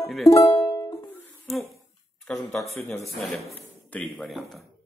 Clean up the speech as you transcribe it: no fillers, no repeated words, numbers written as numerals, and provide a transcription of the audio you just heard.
Или, ну, скажем так, сегодня засняли три варианта.